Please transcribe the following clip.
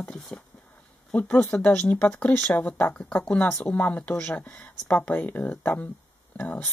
Смотрите. Вот просто даже не под крышей, а вот так, как у нас у мамы тоже с папой там.